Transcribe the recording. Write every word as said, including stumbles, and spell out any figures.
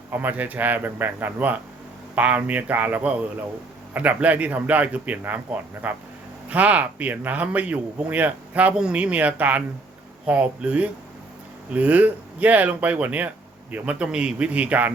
เอามาแชร์แชร์แบ่งๆกันว่าปลามีอาการเราก็เออเราอันดับแรกที่ทำได้คือเปลี่ยนน้ำก่อนนะครับ ถ้าเปลี่ยนน้ำไม่อยู่พรุ่งนี้ถ้าพรุ่งนี้มีอาการหอบหรือ หรือแย่ลงไปกว่านี้เดี๋ยวมันต้องมีวิธีการ